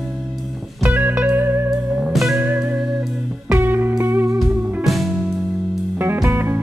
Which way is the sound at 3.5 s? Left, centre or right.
Right.